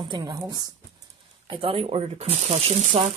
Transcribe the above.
Something else. I thought I ordered a compression sock.